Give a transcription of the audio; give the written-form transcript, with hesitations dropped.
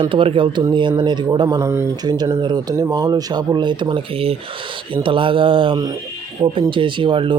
ఎంతవరకు వెళ్తుంది అనేది కూడా మనం చూపించడం జరుగుతుంది. మామూలు షాపుల్లో అయితే మనకి ఇంతలాగా ఓపెన్ చేసి వాళ్ళు.